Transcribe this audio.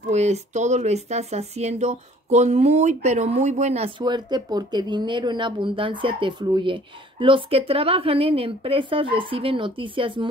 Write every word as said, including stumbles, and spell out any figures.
Pues todo lo estás haciendo con muy, pero muy buena suerte, porque dinero en abundancia te fluye. Los que trabajan en empresas reciben noticias muy